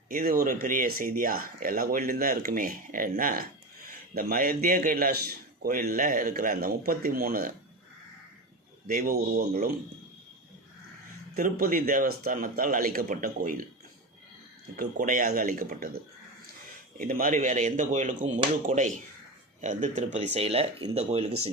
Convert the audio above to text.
இது ஒரு பெரிய செய்தியாக எல்லா கோயிலையும் தான் இருக்குமே. என்ன, இந்த மத்திய கைலாஷ் கோயிலில் இருக்கிற அந்த 33 தெய்வ உருவங்களும் திருப்பதி தேவஸ்தானத்தால் அளிக்கப்பட்ட கோயில் கொடையாக அளிக்கப்பட்டது. இந்த மாதிரி வேறு எந்த கோயிலுக்கும் முழு கொடை வந்து திருப்பதி செய்யலை, இந்த கோயிலுக்கு.